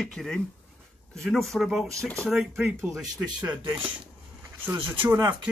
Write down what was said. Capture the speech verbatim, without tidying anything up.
Chicken in. There's enough for about six or eight people, this, this uh, dish. So there's a two and a half.